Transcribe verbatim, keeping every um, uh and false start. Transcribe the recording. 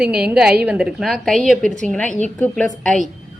இங்கே எங்கே ஐ வந்திருக்குன்னா, கையை பிரிச்சிங்கன்னா இக்கு ப்ளஸ் ஐ.